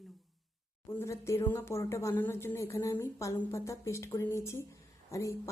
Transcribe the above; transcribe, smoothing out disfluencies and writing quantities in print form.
বন্ধুরা, তেরঙ্গা পরোটা বানানোর জন্য এখানে আমি পালং পাতা পেস্ট করে নিয়েছি। আর এই